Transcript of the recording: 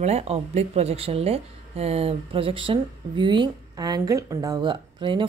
നമ്മളെ oblique പ്രൊജക്ഷനിൽ projection viewing angle ഉണ്ടാവുക. Plain.